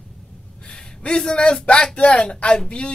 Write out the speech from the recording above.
Reason is, back then, I really